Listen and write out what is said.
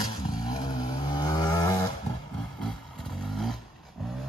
(no speech)